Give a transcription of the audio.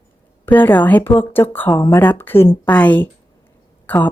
เพื่อรอให้พวกเจ้าของมารับคืนไป ขอ